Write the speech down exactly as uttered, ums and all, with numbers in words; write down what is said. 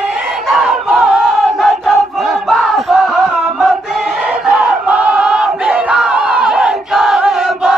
मां नजफ बाबा मदीने मां।